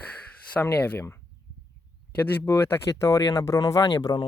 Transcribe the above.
Sam nie wiem. Kiedyś były takie teorie na bronowanie.